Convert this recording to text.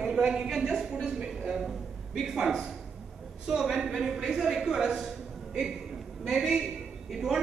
Bank, you can just put his big funds. So when you place a request, it maybe it won't.